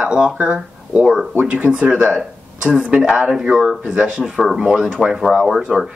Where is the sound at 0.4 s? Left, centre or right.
Right.